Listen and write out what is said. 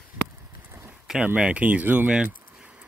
Cameraman, can you zoom in?